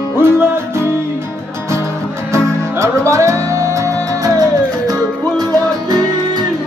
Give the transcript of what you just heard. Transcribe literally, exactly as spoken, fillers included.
Lucky. Everybody! Lucky.